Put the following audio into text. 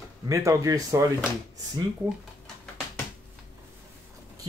Metal Gear Solid 5.